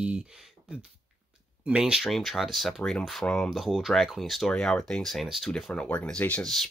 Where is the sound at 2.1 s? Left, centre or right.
Centre.